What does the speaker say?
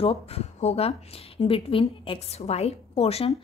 Drop होगा in between XY portion.